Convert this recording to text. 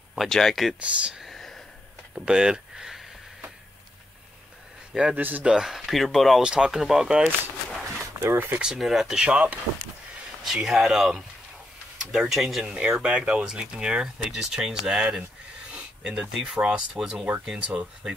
My jackets, the bed. Yeah, this is the Peterbilt I was talking about, guys. They were fixing it at the shop. She had, they were changing an airbag that was leaking air. They just changed that, and the defrost wasn't working, so they